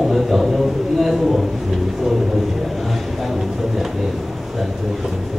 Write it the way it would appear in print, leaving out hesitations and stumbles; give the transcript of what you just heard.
我们的角度，应该说我们属于社会科学啊。那一般我们分两类嘛，自然科学跟社